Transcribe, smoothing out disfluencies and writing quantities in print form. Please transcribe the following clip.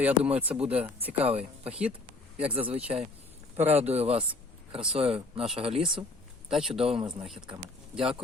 Я думаю, це буде цікавий похід, як зазвичай. Порадую вас красою нашого лісу та чудовими знахідками. Дякую.